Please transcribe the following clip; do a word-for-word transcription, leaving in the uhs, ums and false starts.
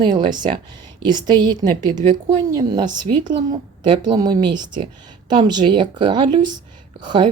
І стоїть на підвіконні на світлому, теплому місці. Там же, як калюсь, хай.